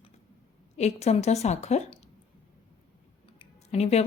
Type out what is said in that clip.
1 चमचा साखर आणि.